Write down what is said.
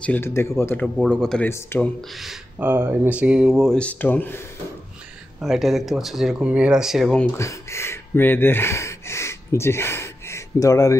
ছেলেটা দেখো কতটা বড়, কতটা স্ট্রং, মেশিনও স্ট্রং। আর এটা দেখতে পাচ্ছ যেরকম মেয়েরা সেরকম মেয়েদের যে দৌড়ার।